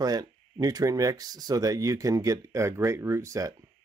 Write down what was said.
plant nutrient mix so that you can get a great root set.